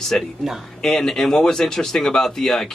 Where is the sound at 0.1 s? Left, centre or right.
Left.